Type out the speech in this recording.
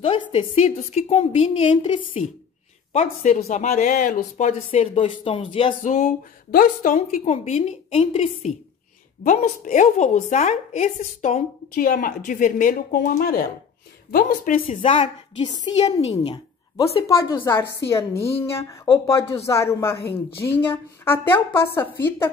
Dois tecidos que combinem entre si. Pode ser os amarelos, pode ser dois tons de azul, dois tons que combinem entre si. Eu vou usar esses tons de vermelho com amarelo. Vamos precisar de cianinha. Você pode usar cianinha ou pode usar uma rendinha, até o passa-fita.